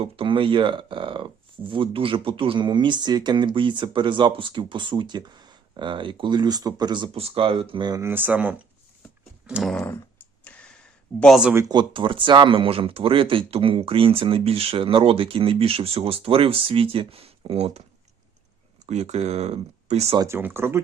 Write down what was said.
Тобто ми є в дуже потужному місці, яке не боїться перезапусків, по суті. І коли людство перезапускають, ми несемо базовий код творця, ми можемо творити, тому українці найбільше народ, який найбільше всього створив в світі. От. Як писати, он крадуть.